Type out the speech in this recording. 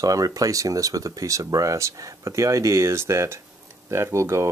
So I'm replacing this with a piece of brass, but the idea is that that will go.